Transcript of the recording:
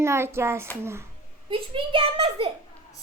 Like gelsin. 3000 gelmezdi.